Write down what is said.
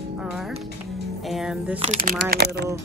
are. And this is my little